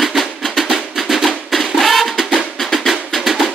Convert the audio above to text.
(no speech)